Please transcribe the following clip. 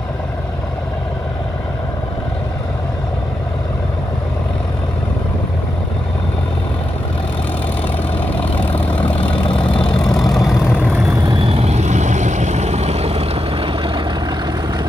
(no speech)